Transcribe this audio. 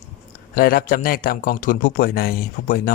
รายรับจำแนกตามกองทุนผู้ป่วยใน ผู้ป่วยนอก